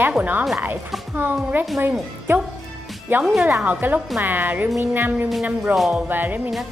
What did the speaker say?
Giá của nó lại thấp hơn Redmi một chút, giống như là hồi cái lúc mà Realme 5, Realme 5 Pro và Redmi Note.